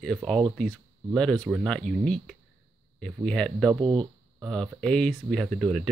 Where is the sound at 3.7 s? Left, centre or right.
Right.